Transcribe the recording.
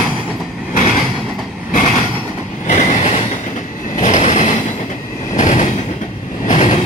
(no speech)